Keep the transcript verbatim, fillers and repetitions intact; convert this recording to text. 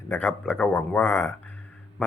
นะครับ แล้วก็หวังว่า